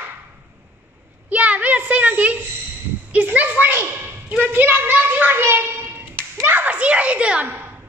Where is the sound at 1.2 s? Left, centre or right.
Right.